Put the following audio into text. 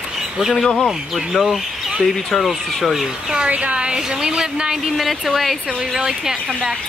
We're gonna go home with no baby turtles to show you. Sorry guys, and we live 90 minutes away, so we really can't come back.